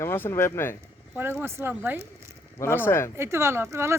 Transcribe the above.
কেমন আছেন ভাই আপনি? ওয়ালাইকুম আসসালাম ভাই। ভালো আছেন? এই তো ভালো, আপনি ভালো?